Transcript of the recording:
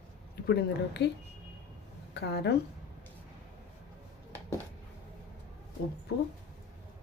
ఇప్పుడు ఇందులోకి కారం, ఉప్పు.